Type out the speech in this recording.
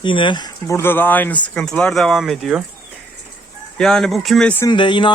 Yine burada da aynı sıkıntılar devam ediyor. Yani bu kümesin de yine